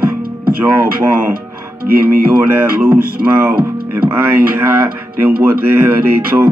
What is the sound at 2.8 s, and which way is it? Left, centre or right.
Speech, right.